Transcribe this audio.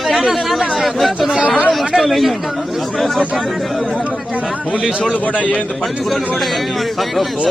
Police వాళ్ళు కూడా ఏంది పట్టుకున్నారు.